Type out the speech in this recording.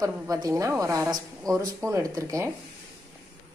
பருப்பு பார்த்தீங்கன்னா ஒரு ஸ்பூன் எடுத்திருக்கேன்.